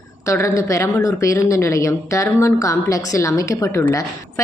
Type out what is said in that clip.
தொடர்ந்து பெரம்பலூர் பேருந்து நிலையம் தர்மன் காம்ப்ளெக்ஸில் அமைக்கப்பட்டுள்ள.